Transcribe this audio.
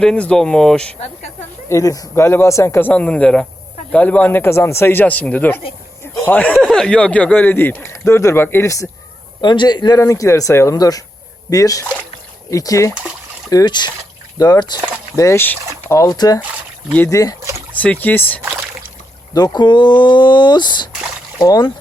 Süreniz dolmuş. Ben kazandım. Elif, galiba sen kazandın Lera. Galiba anne kazandı. Sayacağız şimdi, dur. Yok yok, öyle değil. Dur dur, bak Elif. Önce Lera'nınkileri sayalım, dur. 1, 2, 3, 4, 5, 6, 7, 8, 9, 10.